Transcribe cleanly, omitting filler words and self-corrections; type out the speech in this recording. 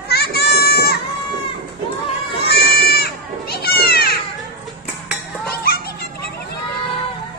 Satu, dua, tiga. Tiga, tiga, tiga, tiga, tiga.